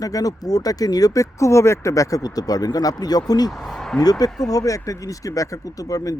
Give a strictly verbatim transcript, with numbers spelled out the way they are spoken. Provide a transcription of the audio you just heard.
না কেন, পুরোটাকে নিরপেক্ষভাবে একটা ব্যাখ্যা করতে পারবেন। কারণ আপনি যখনই নিরপেক্ষভাবে একটা জিনিসকে ব্যাখ্যা করতে পারবেন।